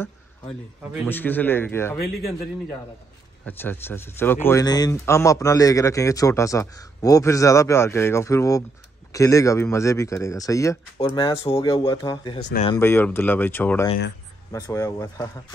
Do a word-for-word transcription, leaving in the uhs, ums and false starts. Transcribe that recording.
हाँ, मुश्किल से लेके गया। हवेली के अंदर ही नहीं जा रहा था। अच्छा अच्छा अच्छा, चलो कोई नहीं, हम अपना लेके रखेंगे छोटा सा, वो फिर ज़्यादा प्यार करेगा, फिर वो खेलेगा भी, मज़े भी करेगा। सही है। और मैं सो गया हुआ था, हसनैन भाई और अब्दुल्ला भाई छोड़ आए हैं, मैं सोया हुआ था।